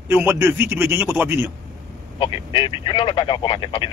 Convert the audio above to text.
E yon mòd de vi ki dwe genyen kote w ap vini an. Ok. Epi youn nan lòt bagay ankò, Makès, m ap.